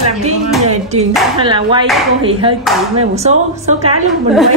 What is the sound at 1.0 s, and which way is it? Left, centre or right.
Speech, centre.